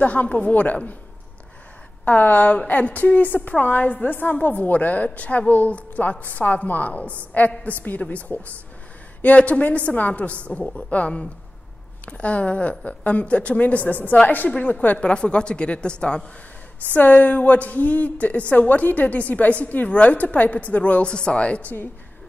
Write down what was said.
The hump of water. And to his surprise, this hump of water traveled like 5 miles at the speed of his horse. You know, a tremendous amount of, a tremendous distance. So I actually bring the quote, but I forgot to get it this time. So what he did is he basically wrote a paper to the Royal Society.